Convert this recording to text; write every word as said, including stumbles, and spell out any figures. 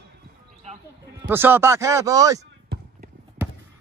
Got some back here, boys.